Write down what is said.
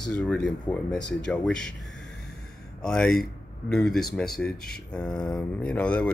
This is a really important message. I wish I knew this message. You know, there were